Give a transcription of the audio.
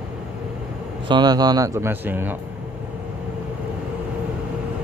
双站，双站，准备11号。